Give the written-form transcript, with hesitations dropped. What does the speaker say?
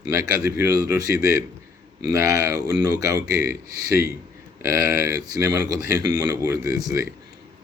না কাজী ফিরোজ রশিদের, না অন্য কাউকে, সেই সিনেমার কথাই মনে পড়তেছে।